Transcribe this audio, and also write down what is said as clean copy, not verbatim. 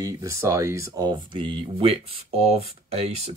The size of the width of a